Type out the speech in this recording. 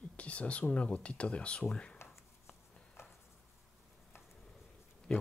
Y quizás una gotita de azul. Digo,